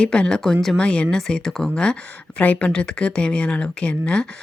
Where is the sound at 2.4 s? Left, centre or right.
Left.